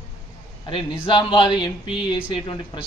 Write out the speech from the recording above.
అరే నిజామాబాద్ ఎంపీ వేసేటువంటి